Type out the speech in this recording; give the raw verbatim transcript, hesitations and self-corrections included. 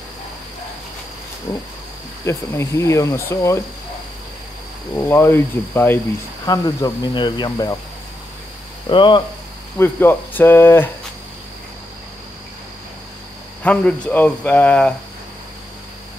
Oh, definitely here on the side. Loads of babies, hundreds of them in there of Yumbel. All right, we've got uh, hundreds of uh,